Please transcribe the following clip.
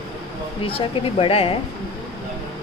रिचा के भी बड़ा है।